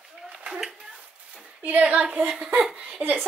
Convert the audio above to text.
You don't like it? Is it